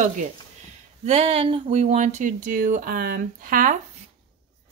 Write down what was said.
Good. Then we want to do half.